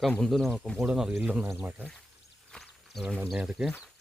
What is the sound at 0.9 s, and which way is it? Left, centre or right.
Speech, centre.